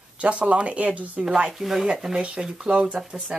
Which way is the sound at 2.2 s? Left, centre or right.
Centre.